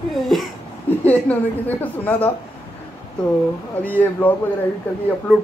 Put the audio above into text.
ये इन्होंने किसी को सुना था, तो अभी ये ब्लॉग वगैरह एडिट करके अपलोड।